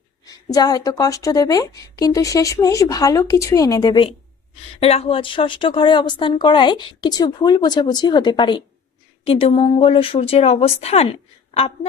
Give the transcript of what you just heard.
যা হয়তো কষ্ট দেবে, কিন্তু শেষমেশ ভালো কিছু এনে দেবে। রাহু আজ ষষ্ঠ ঘরে অবস্থান করায় কিছু ভুল বোঝাবুঝি হতে পারে, কিন্তু মঙ্গল ও সূর্যের অবস্থান আপনার।